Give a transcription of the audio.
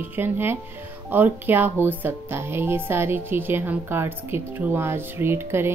है और क्या हो सकता है, ये सारी चीज़ें हम कार्ड्स के थ्रू आज रीड करेंगे।